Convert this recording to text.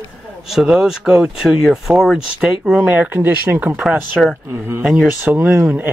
So those go to your forward stateroom air conditioning compressor and your saloon.